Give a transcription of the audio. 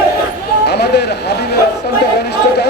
আমাদের হাবিবের অত্যন্ত ঘনিষ্ঠ।